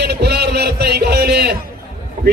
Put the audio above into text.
ಕುಲಾರದರ್ಥ ಈಗಾಗಲೇ.